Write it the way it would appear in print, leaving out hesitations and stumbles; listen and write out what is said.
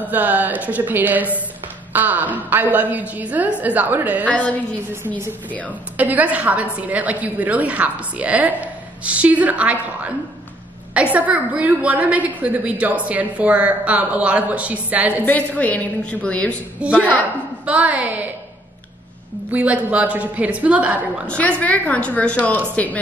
The Trisha Paytas, I Love You Jesus, is that what it is? I Love You Jesus music video. If you guys haven't seen it, like, you literally have to see it. She's an icon. Except for we want to make it clear that we don't stand for a lot of what she says. It's basically anything she believes. But yeah, but we like love Trisha Paytas. We love everyone though. She has very controversial statements.